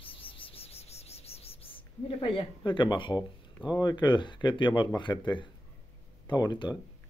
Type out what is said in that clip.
Mira para allá. Ay, qué majo. Ay, qué tío más majete. Está bonito, ¿eh?